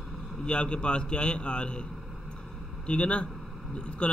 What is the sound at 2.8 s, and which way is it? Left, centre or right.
A man's voice, left.